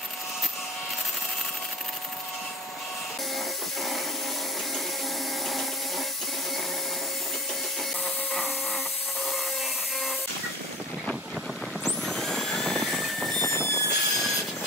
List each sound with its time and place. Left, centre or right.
11.8 s vehicle: centre
13.5 s vehicle: left
13.8 s vehicle: centre